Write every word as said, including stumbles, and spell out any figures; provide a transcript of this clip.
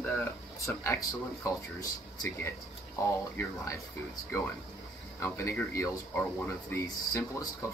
Uh, some excellent cultures to get all your live foods going. Now, vinegar eels are one of the simplest cultures.